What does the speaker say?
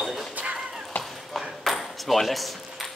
Smallest.